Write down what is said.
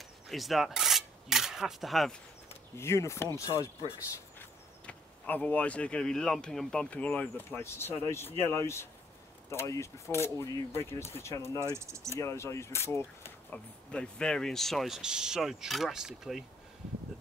Is that you have to have uniform sized bricks. Otherwise they're going to be lumping and bumping all over the place. So those yellows that I used before, all you regulars to the channel know that the yellows I used before, they vary in size so drastically that